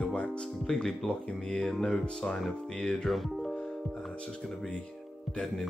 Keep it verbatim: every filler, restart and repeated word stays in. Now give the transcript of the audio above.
The wax completely blocking the ear, no sign of the eardrum. Uh, it's just gonna be deadening.